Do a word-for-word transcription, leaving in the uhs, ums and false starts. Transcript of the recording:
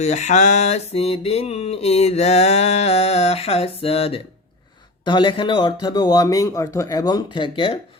হাসিদিন ইযা হাসাদ। তাহলে এখানে অর্থ হবে ওয়ামিং অর্থ এবং থেকে।